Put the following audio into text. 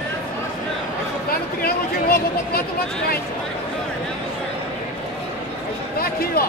Vai chutar no triângulo de novo, omoplata do lado de lá, hein? Vai chutar aqui, ó.